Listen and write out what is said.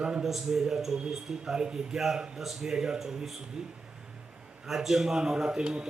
3/10/2024થી તારીખ 11/10/2024 સુધી રાજ્યમાં નવરાત્રિનો.